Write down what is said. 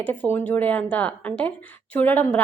అయితే ఫోన్ చూడే అంత అంటే చూడడం.